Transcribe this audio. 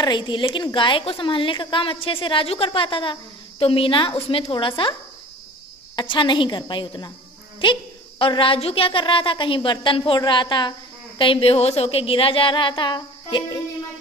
रही थी, लेकिन गाय को संभालने का काम अच्छे से राजू कर पाता था, तो मीना उसमें थोड़ा सा अच्छा नहीं कर पाई उतना, ठीक। और राजू क्या कर रहा था? कहीं बर्तन फोड़ रहा था, कहीं बेहोश होके गिरा जा रहा था।